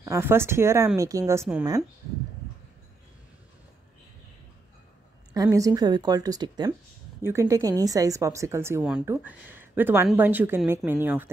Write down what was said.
First here I am making a snowman. I am using Fevicol to stick them. You can take any size popsicles you want to. With one bunch you can make many of them.